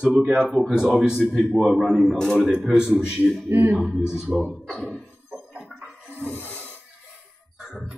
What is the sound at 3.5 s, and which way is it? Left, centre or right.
Speech, right.